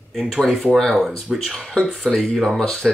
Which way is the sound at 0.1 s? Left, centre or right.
Centre.